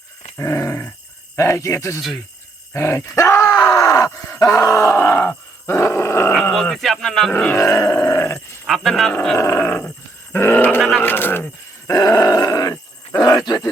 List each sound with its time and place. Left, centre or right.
0.3 s dog: left
1.4 s speech: left
2.7 s groan: left
4.9 s dog: left
6.5 s speech: centre
7.3 s speech: centre
7.6 s speech: left
8.6 s speech: centre
9.6 s speech: left
10.3 s grunt: left
10.8 s speech: centre
11.0 s speech: left
11.9 s grunt: left